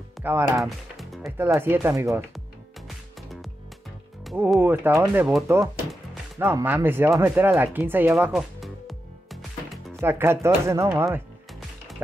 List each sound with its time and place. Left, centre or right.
0.2 s speech: centre
1.5 s speech: centre
4.3 s speech: centre